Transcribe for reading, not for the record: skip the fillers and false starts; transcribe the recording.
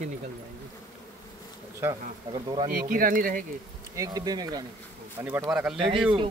निकल जाएंगे। अच्छा, अगर दो रानी एक ही रानी रहेगी, एक डिब्बे में एक रानी। रानी बंटवारा कर लेगी।